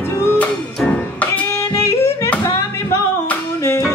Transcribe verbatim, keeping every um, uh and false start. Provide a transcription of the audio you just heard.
Dues in the evening, find me moaning.